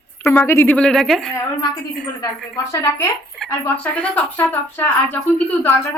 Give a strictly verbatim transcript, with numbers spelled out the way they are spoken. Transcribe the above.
ওর মাকে দিদি বলে ডাকে। হ্যাঁ, ওর মাকে দিদি বলে ডাকবে, বর্ষা ডাকে। আর বর্ষাকে তো তপসা তপসা, আর যখন কিছু দরকার।